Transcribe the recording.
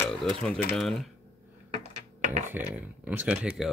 So those ones are done. Okay, I'm just gonna take a